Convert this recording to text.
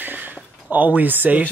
Always safe.